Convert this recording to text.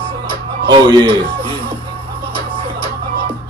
Oh yeah.